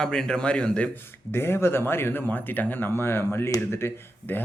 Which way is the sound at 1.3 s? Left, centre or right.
Left.